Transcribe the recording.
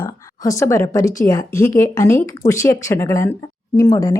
ಹೊಸಬರ ಪರಿಚಯ, ಹೀಗೆ ಅನೇಕ ಖುಷಿಯ ಕ್ಷಣಗಳನ್ನು ನಿಮ್ಮೊಡನೆ.